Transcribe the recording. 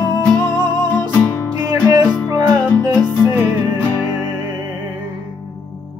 Que resplandecer.